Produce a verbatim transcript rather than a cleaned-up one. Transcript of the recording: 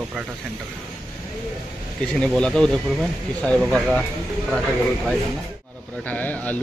Paratha centre. किसी ने बोला था उदयपुर में कि साईं बाबा का पराठा जरूर ट्राई करना। हमारा पराठा है आलू।